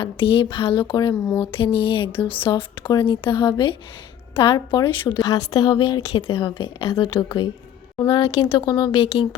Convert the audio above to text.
দিয়ে ভালো করে মথে নিয়ে একদম সফট করে নিতে হবে। তারপরে শুধু ভাজতে হবে আর খেতে হবে, এতটুকুই। ওনারা কিন্তু কোনো বেকিং।